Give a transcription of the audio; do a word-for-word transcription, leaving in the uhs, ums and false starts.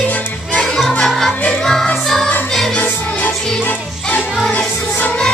Le grand parapluie blanc sortait de son étui. Elle prenait sous son